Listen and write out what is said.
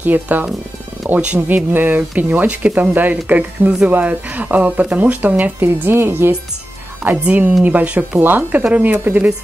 Какие-то очень видные пенечки там, да, или как их называют, потому что у меня впереди есть один небольшой план, которым я поделюсь.